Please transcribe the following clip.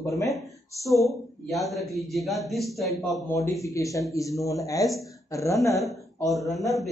ऊपर में। सो याद रख लीजिएगा, this type of modification is known as runner. और रनर।